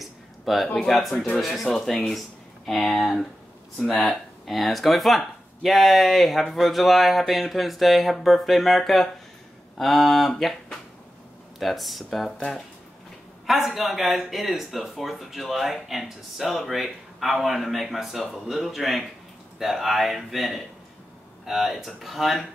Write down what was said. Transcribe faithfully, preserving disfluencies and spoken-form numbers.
But we got some delicious little thingies and some of that, and it's gonna be fun. Yay! Happy fourth of July, happy Independence Day, happy birthday, America. Um, yeah. That's about that. How's it going, guys? It is the fourth of July, and to celebrate, I wanted to make myself a little drink that I invented. Uh, it's a pun.